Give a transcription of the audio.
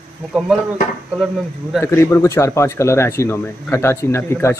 मुकम्मल कलर में मौजूद है। तकरीबन कुछ 4-5 कलर हैं चीनों में, खट्टा चीना, फीका।